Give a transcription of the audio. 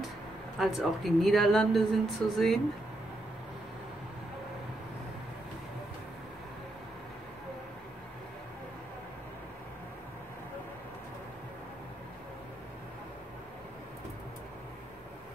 Als auch die Niederlande sind zu sehen.